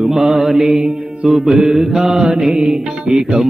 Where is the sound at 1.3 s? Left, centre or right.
Centre.